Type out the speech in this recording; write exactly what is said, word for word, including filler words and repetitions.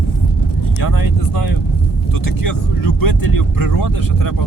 Я навіть не знаю, до таких любителів природи ще треба.